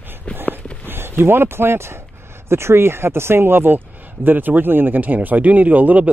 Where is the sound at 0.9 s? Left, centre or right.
Right.